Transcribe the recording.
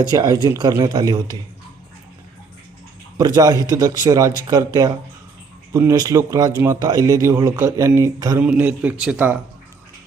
आयोजन करण्यात आले होते. प्रजाहितदक्ष राजकर्त्या पुण्यश्लोक राजमाता अहिल्यादेवी होळकर यांनी धर्मनिरपेक्षता.